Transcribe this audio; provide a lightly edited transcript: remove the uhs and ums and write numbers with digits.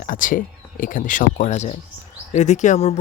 আছে, এখানে সব করা যায়। এদিকে আমার।